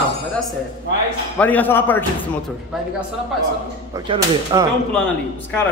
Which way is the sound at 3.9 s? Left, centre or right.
Centre.